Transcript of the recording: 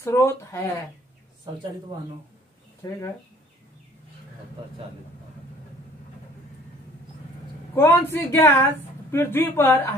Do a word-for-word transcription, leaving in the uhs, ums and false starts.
स्रोत है? स्वचालित वाहनों। ठीक है। कौन सी गैस पृथ्वी पर?